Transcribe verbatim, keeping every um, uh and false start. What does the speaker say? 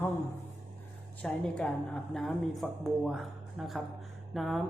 ห้อง ใช้ในการอาบน้ำมีฝักบัวนะครับ น้ำ